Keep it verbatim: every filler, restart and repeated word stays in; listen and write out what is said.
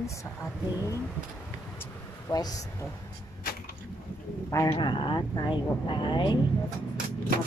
Sa ating pwesto para tayo ay.